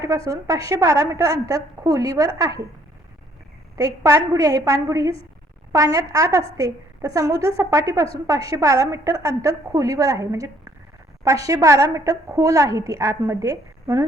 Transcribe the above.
पासून 512 मीटर अंतर खोलीवर आहे. तर एक पाणबुडी आहे. पाणबुडी ही पाण्यात आत असते, तर समुद्र सपाटीपासून 512 मीटर अंतर खोलीवर आहे, म्हणजे 512 मीटर खोल आहे ती आतमध्ये, म्हणून.